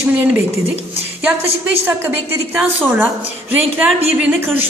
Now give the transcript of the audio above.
Bekledik. Yaklaşık 5 dakika bekledikten sonra renkler birbirine karışmaya